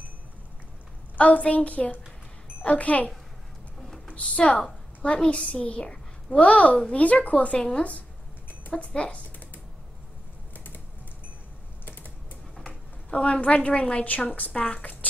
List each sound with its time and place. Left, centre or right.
1.1 s a woman's voice: left
4.1 s speech: left
4.6 s a sound: centre
5.1 s a woman's voice: left
10.5 s typing: left
11.8 s typing: left
13.1 s a woman's voice: left